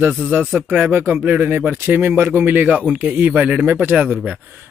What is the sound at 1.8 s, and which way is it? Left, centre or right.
Speech, right.